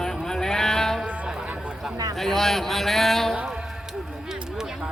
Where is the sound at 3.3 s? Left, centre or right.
Centre.